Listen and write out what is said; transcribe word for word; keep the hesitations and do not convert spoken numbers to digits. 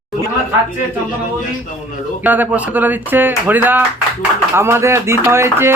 খাচ্ছে চন্দনা বৌদি। হাতে পুরস্কার তুলে দিচ্ছে হরিদা। আমাদের দিতে হয়েছে।